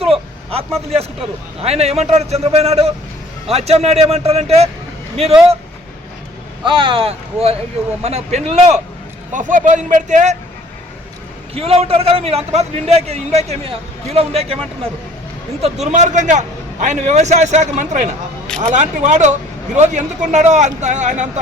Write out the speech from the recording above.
ఆత్మహత్యలు చేసుకుంటారు. ఆయన ఏమంటారు చంద్రబాబు నాయుడు, అచ్చెన్నాయుడు ఏమంటారంటే, మీరు మన పెళ్ళిలో బఫే భోజనం పెడితే క్యూలో ఉంటారు కదా మీరు, అంత మాత్రం ఇండియాకి క్యూలో ఉండేకి ఏమంటున్నారు? ఇంత దుర్మార్గంగా ఆయన వ్యవసాయ శాఖ మంత్రి ఆయన, అలాంటి వాడు ఈరోజు ఎందుకున్నాడో ఆయన అంత.